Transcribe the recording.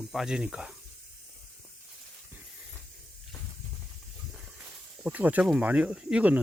빠지니까. 고추가 제법 많이 익었는데.